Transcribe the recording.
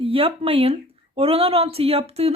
Yapmayın. Oran orantı yaptığınız